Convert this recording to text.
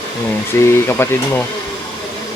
Si kapatid mo.